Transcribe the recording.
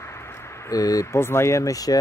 Poznajemy się.